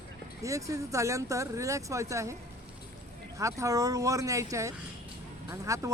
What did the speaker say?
ही exercise झाल्यानंतर relax व्हायचं आहे. हात हळूहळू वर न्यायचे आहेत आणि हात.